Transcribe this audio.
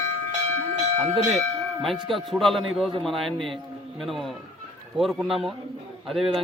అందరినీ మంచిగా చూడాలని ఈరోజు మన ఆయన్ని మేము కోరుకున్నాము. అదేవిధంగా.